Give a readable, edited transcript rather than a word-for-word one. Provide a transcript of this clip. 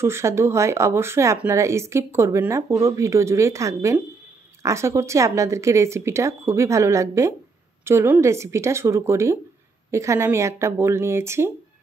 সুস্বাদু হয়। অবশ্যই আপনারা স্কিপ করবেন না, পুরো ভিডিও জুড়েই থাকবেন। আশা করছি আপনাদেরকে রেসিপিটা খুবই ভালো লাগবে। চলুন রেসিপিটা শুরু করি। এখানে আমি একটা বোল নিয়েছি।